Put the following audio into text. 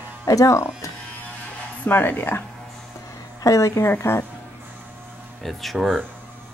I don't. Smart idea. How do you like your haircut? It's short.